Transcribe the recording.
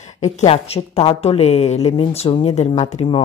E che ha accettato le menzogne del matrimonio.